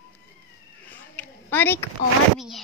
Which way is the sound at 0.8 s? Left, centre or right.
Centre.